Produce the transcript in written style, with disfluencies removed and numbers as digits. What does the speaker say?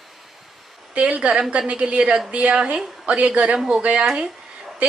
तेल गरम करने के लिए रख दिया है और ये गरम हो गया है।